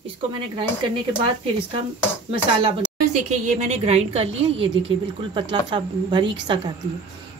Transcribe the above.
इसको मैंने ग्राइंड करने के बाद फिर इसका मसाला बना। देखिए ये मैंने ग्राइंड कर लिया, ये देखिए बिल्कुल पतला सा बारीक सा कर दिया।